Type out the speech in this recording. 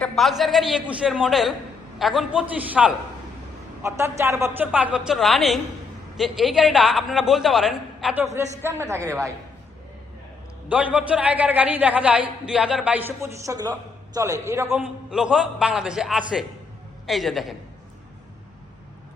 Pulsar গাড়ি 21-এর model, এখন 25 সাল, অর্থাৎ 4 বছর 5 বছর রানিং। যে এই গাড়িটা আপনারা বলতে পারেন এত ফ্রেশ কেমনে থাকে রে ভাই? 10 বছর আগের গাড়ি দেখা যায় 2000, 2200, 2500 কিলো চলে, এরকম লোকও বাংলাদেশে আছে। এই যে দেখেন।